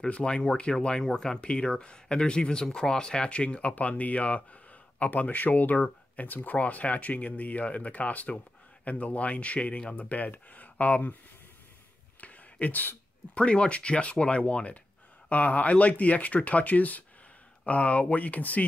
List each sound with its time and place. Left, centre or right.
0.0 s speech: centre
12.2 s whispering: left
13.4 s speech: left